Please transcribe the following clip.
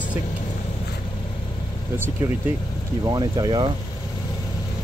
De sécurité qui vont à l'intérieur.